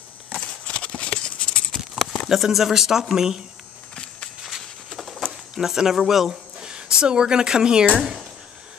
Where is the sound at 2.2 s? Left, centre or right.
Centre.